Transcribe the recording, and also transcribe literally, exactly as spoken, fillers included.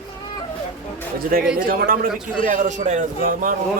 এই যে দেখেন, এই জামাটা আমরা বিক্রি করি এগারোশো টাকা। জামার।